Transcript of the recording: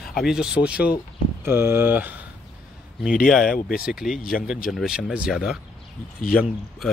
अब ये जो सोशल मीडिया है वो basically young generation में ज़्यादा यंग।